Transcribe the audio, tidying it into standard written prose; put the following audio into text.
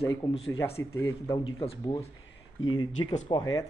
Aí, como você já citei, que dão dicas boas e dicas corretas.